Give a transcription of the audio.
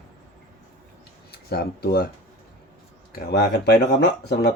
สามตัว ก็ว่ากันไปเนาะครับเนาะสำหรับ